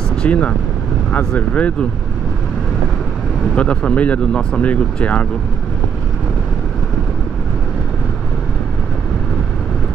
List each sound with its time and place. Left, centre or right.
0.2 s speech: centre
3.5 s speech: centre